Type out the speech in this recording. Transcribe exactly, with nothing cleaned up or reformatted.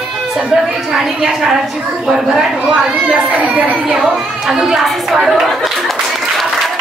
सगळं काही छान आहे. या शाळाची खूप भरभराट हो, अजून जास्त विद्यार्थी यावो, अजून क्लासेस वाढव.